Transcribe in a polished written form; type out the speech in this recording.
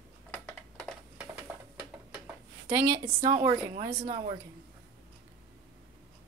Dang it, it's not working. Why is it not working?